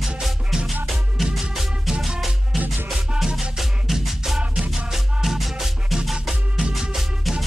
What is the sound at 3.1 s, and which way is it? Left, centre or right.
Music, centre.